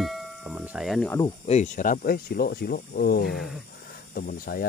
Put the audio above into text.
Teman saya nih, aduh, serap, silo, silo. Oh, teman saya.